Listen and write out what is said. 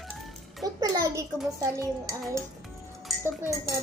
Ba't palagi ko masali yung eyes? Ito po yung.